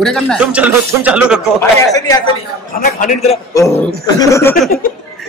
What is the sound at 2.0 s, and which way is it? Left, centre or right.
Speech, centre.